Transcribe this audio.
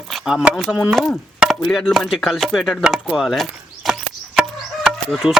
ఆ మాంసమును ఉల్లిగడ్డలు మంచిగా కలిసిపోయేటట్టు దంచుకోవాలి.